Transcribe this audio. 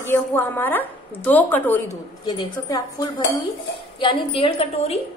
ये हुआ हमारा 2 कटोरी दूध, ये देख सकते हैं आप फुल भरी हुई, यानी 1.5 कटोरी।